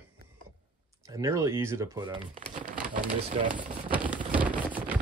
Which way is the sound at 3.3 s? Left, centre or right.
Right.